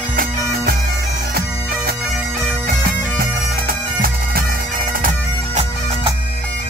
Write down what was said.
(no speech)